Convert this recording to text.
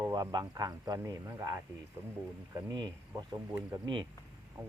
ราะว่าบางครั้งตอนนี้มันก็อาจสิสมบูรณ์ก็มีบ่สมบูรณ์ก็มี